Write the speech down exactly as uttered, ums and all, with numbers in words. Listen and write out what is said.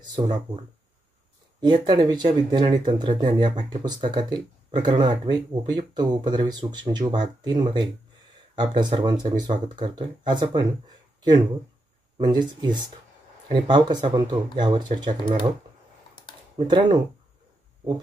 सोलापूर. इयत्ता नववीच्या विज्ञान आणि तंत्रज्ञान या पाठ्यपुस्तकातील प्रकरण आठवे, उपयुक्त व उपद्रवी सूक्ष्मजीव भाग तीनमध्ये आपल्या सर्वांचं मी स्वागत करतोय. आज आपण किण्व म्हणजेच ईस्ट आणि पाव कसा बनतो यावर चर्चा करणार आहोत. मित्रांनो.